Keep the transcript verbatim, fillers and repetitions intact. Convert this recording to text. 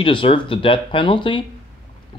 Deserve the death penalty?